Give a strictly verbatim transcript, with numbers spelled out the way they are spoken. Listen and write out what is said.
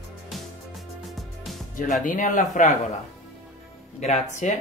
Gelatine alla fragola. Grazie.